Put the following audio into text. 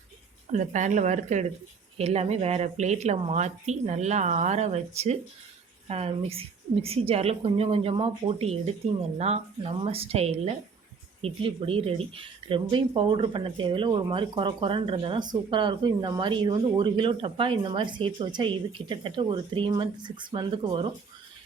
அந்த பேனில் வறுத்து எடுத்து எல்லாமே வேறு பிளேட்டில் மாற்றி நல்லா ஆற வச்சு மிக்ஸி ஜாரில் கொஞ்சம் கொஞ்சமாக போட்டு எடுத்திங்கன்னா நம்ம ஸ்டைலில் இட்லி பொடி ரெடி. ரொம்பயும் பவுட்ரு பண்ண தேவையில்லை. ஒரு மாதிரி கொர கொரன்னு இருந்தால் தான் சூப்பராக இருக்கும். இந்த மாதிரி இது வந்து 1 கிலோ டப்பா இந்த மாதிரி சேர்த்து வச்சா இது கிட்டத்தட்ட ஒரு 3 மந்த் 6 மந்த்துக்கு வரும்.